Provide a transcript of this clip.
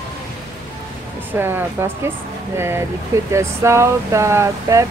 It's a basket. You put the salt, pepper.